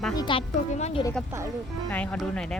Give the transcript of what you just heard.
มีการ์ดโปเกมอนอยู่ในกระเป๋าลูก ไหนขอดูหน่อยได้